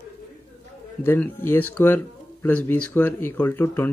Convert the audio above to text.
Then a square plus b square equal to 20.